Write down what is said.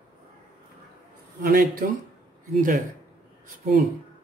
அனைத்தும் இந்த ஸ்பூன்.